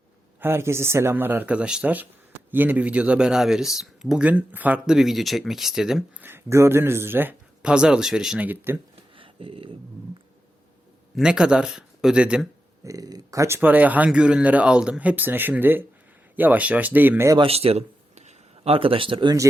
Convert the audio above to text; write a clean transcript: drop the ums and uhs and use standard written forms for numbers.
Herkese selamlar arkadaşlar. Yeni bir videoda beraberiz. Bugün farklı bir video çekmek istedim. Gördüğünüz üzere pazar alışverişine gittim. Ne kadar ödedim, kaç paraya hangi ürünleri aldım, hepsine şimdi yavaş yavaş değinmeye başlayalım. Arkadaşlar önce